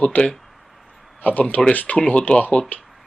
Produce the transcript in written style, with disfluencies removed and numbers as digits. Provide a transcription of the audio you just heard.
होतंय, आपण थोडे स्थूल होतो आहोत.